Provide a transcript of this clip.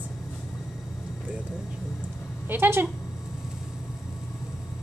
Pay attention. Pay attention.